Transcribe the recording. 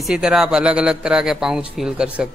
इसी तरह आप अलग अलग तरह के पाउच फिल कर सकते।